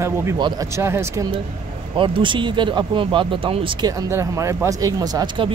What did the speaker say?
है वो भी बहुत अच्छा है इसके अंदर। और दूसरी अगर आपको मैं बात बताऊं, इसके अंदर हमारे पास एक मसाज का भी।